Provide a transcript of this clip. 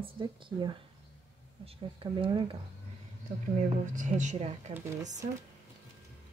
Esse daqui, ó. Acho que vai ficar bem legal. Então, primeiro eu vou retirar a cabeça.